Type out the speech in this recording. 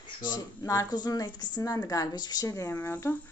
Şu an Narkozun etkisinden de galiba hiçbir şey diyemiyordu.